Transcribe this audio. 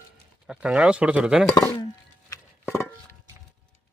আর কাঁকড়াও ছোটো ছোটো, তাই না? হুম।